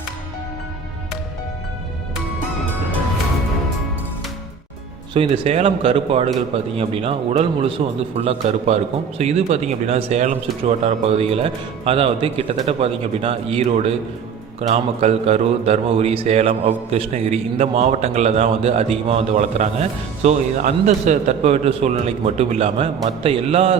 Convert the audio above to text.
So இந்த சேலம் கருப்பு ஆடுகள் பார்த்திங்க அப்படின்னா உடல் முழுசும் வந்து ஃபுல்லாக கருப்பாக இருக்கும். ஸோ இது பார்த்திங்க அப்படின்னா சேலம் சுற்று வட்டார பகுதிகளை, அதாவது கிட்டத்தட்ட பார்த்திங்க அப்படின்னா ஈரோடு, நாமக்கல், கரூர், தருமபுரி, சேலம், கிருஷ்ணகிரி இந்த மாவட்டங்களில் தான் வந்து அதிகமாக வந்து வளர்த்துறாங்க. ஸோ அந்த தட்பவெட்ப சூழ்நிலைக்கு மட்டும் இல்லாமல் மற்ற எல்லா